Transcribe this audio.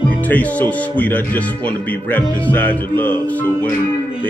You taste so sweet, I just want to be wrapped inside your love. So when